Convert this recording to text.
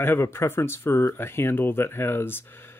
I have a preference for a handle that has